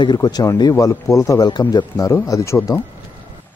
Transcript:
దగ్గరికి వచ్చామండి. వాళ్ళు పూలతో welcome చెప్తున్నారు, అది చూద్దాం.